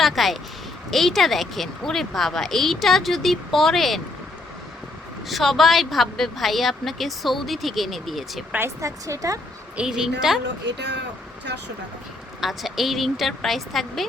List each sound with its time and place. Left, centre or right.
0.0 s a woman's voice: centre
5.3 s a woman's voice: centre
8.8 s speech: right
9.7 s a woman's voice: centre
12.4 s a woman's voice: centre